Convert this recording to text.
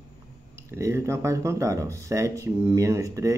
Beleza? Então faz o contrário, ó. 7 menos 3.